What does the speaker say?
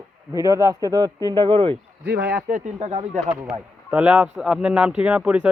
ভিডিওতে আজকে তো তিনটা গরুই। জি ভাই, আজকে তিনটা গাভি দেখাবো ভাই। তাহলে আপনার নাম, ঠিকানা, পরিচয়।